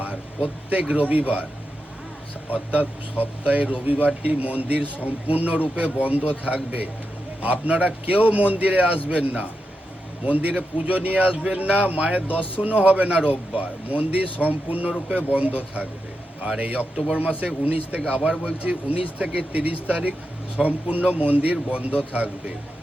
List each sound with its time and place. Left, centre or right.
0.4 s speech: right
2.5 s speech: right